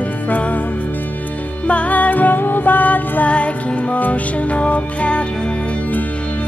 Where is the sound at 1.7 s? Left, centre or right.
Left.